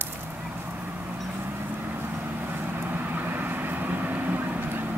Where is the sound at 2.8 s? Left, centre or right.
Right.